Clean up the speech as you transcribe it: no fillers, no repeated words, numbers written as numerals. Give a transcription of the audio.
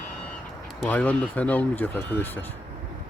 Bu hayvan da fena olmayacak arkadaşlar.